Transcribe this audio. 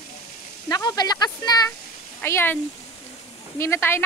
Nako, palakas na. Ayan. Hindi na tayo.